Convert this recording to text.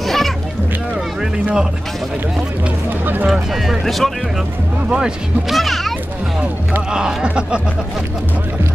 No, really not. This one, hang on. Right.